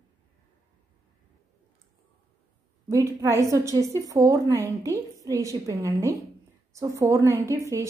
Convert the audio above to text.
వీటి ప్రైస్ వచ్చేసి 490 free shipping అండి. So 490 free.